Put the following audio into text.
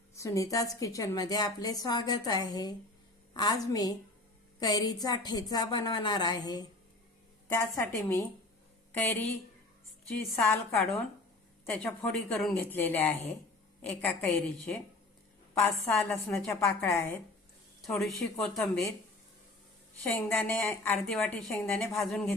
सुनीताज किचनमध्ये आपले स्वागत आहे. आज मी कैरीचा ठेचा बनवणार आहे. त्यासाठी मी कैरीची साल काढून त्याच्या फोडी करून घेतलेल्या आहे. एका कैरीचे 5-6 लसणाच्या पाकळ्या आहेत, थोडीशी कोथिंबीर, शेंगदाणे, अर्धी वाटी शेंगदाणे भाजून घेतले.